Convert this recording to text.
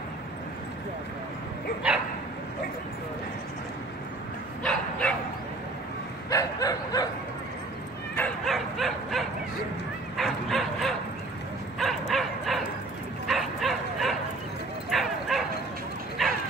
(no speech)